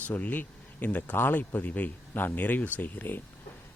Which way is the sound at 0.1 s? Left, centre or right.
Left.